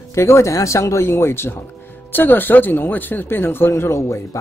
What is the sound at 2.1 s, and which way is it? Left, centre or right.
Speech, left.